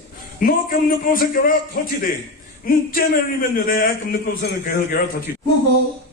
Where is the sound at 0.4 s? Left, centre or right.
Left.